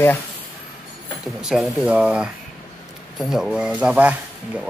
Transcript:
Thương hiệu xe đến từ thương hiệu Java, thương hiệu.